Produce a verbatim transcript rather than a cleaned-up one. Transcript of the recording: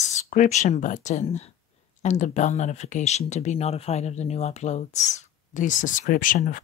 Subscription button and the bell notification to be notified of the new uploads. The subscription, of